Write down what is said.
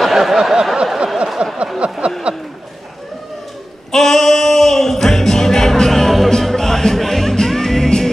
Oh, Grandma got run over by a reindeer.